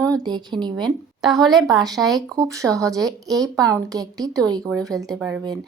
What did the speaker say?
দেখে নেবেন, তাহলে বাসায় খুব সহজে এই পাউন্ড কেকটি তৈরি করে ফেলতে পারবেন।